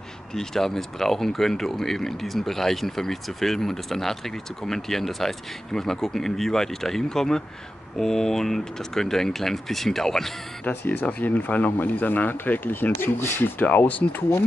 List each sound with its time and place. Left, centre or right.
0.3 s speech: centre
10.6 s speech: left